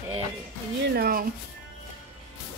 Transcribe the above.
And you know.